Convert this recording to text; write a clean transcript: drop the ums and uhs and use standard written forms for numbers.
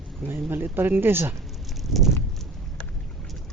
May maliit pa rin guys ah.